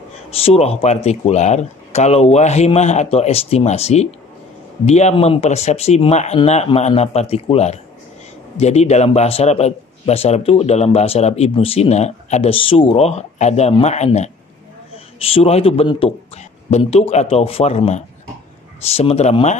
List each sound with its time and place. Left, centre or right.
0.4 s a man's voice: left